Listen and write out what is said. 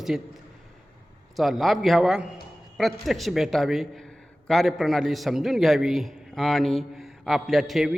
चा लाभ घ्यावा, प्रत्यक्ष भेटावे, कार्यप्रणाली समजून घ्यावी आणि आपल्या ठेवी.